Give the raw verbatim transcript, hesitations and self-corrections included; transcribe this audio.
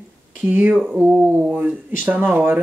que o, está na hora.